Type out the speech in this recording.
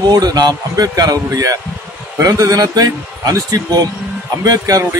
நாம் அம்பேத்கர் அவருடைய பிறந்த தினத்தை அனுஷ்டிப்போம். அம்பேத்கருடைய.